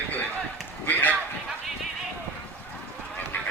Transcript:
เกินวิรัต